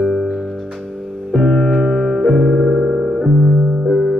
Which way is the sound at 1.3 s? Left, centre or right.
Centre.